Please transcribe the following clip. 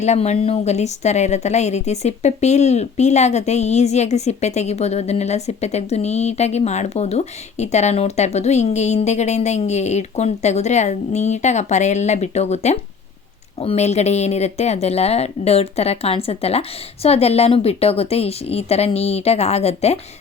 ಎಲ್ಲ ಮಣ್ಣು ಗಲೀಜು ಥರ ಇರುತ್ತಲ್ಲ, ಈ ರೀತಿ ಸಿಪ್ಪೆ ಪೀಲಾಗುತ್ತೆ, ಈಸಿಯಾಗಿ ಸಿಪ್ಪೆ ತೆಗಿಬೋದು. ಅದನ್ನೆಲ್ಲ ಸಿಪ್ಪೆ ತೆಗೆದು ನೀಟಾಗಿ ಮಾಡ್ಬೋದು. ಈ ಥರ ನೋಡ್ತಾ ಇರ್ಬೋದು. ಹಿಂಗೆ ಹಿಂದೆಗಡೆಯಿಂದ ಹಿಂಗೆ ಇಟ್ಕೊಂಡು ತೆಗೆದ್ರೆ ಅದು ನೀಟಾಗಿ ಆ ಪರೆ ಎಲ್ಲ ಬಿಟ್ಟೋಗುತ್ತೆ. ಮೇಲ್ಗಡೆ ಏನಿರುತ್ತೆ ಅದೆಲ್ಲ ಡರ್ಟ್ ಥರ ಕಾಣಿಸುತ್ತಲ್ಲ, ಸೊ ಅದೆಲ್ಲನೂ ಬಿಟ್ಟೋಗುತ್ತೆ. ಈ ಥರ ನೀಟಾಗಿ ಆಗುತ್ತೆ.